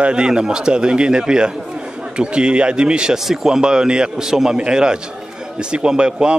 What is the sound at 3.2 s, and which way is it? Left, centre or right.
A man's voice, centre.